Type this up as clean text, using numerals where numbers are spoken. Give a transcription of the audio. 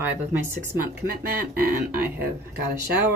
Of my 6-month commitment, and I have got a shower.